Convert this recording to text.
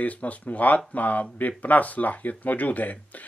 इस मसनूआत में बेपनाह सलाहियत मौजूद है।